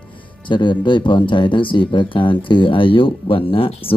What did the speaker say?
เจริญด้วยพรชัยทั้ง 4 ประการ คืออายุ วรรณะสุ